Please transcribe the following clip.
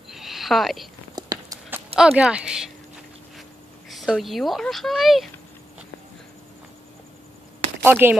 Hi. Oh gosh. So you are high? Oh, game.